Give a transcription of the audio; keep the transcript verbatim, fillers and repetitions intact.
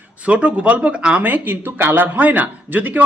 ছোট গোপালভোগ আমে কিন্তু কালার হয় না। যদি কেউ।